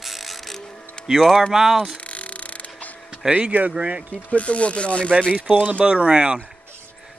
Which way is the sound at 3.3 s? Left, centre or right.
Right.